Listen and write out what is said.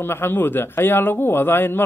Maxamuud ayaa lagu wadaa in.